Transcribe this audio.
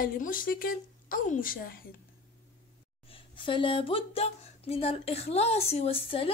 لمشرك أو مشاحن. فلا بد من الإخلاص والسلام.